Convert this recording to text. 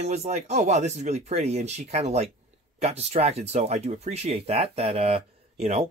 And was like, oh, wow, this is really pretty. And she kind of like got distracted. So I do appreciate that, you know,